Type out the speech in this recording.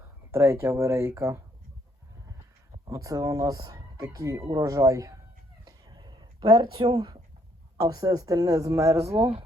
Третя вирейка. Оце у нас такий урожай перцю, а все остальне змерзло.